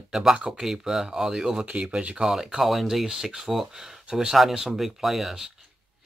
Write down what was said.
The backup keeper, or the other keeper as you call it, Collins, he's 6 foot. So we're signing some big players.